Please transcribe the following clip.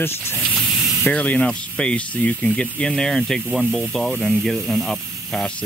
Just barely enough space that you can get in there and take the one bolt out and get it and up past